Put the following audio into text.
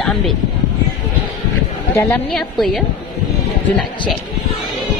Ambil. Dalam ni apa ya? Ju nak check.